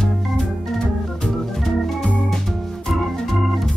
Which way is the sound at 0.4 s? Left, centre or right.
Left.